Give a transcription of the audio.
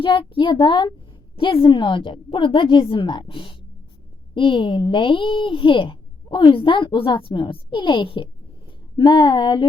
Ya da cezimli olacak. Burada cezim vermiş. İleyhi. O yüzden uzatmıyoruz. İleyhi.